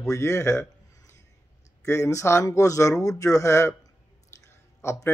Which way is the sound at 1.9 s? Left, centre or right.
Left.